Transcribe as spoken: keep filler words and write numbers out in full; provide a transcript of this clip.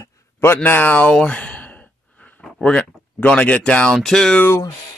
But now, we're gonna get down to